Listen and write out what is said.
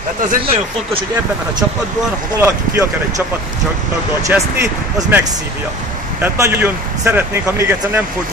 Tehát az egy nagyon fontos, hogy ebben a csapatban, ha valaki ki akar egy csapattaggal cseszni, az megszívja. Tehát nagyon szeretnénk, ha még egyszer nem fordul.